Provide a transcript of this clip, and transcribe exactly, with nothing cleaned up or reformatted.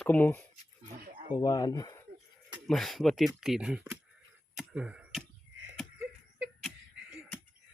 ก็มู เพราะว่า มันบ่ติดตีน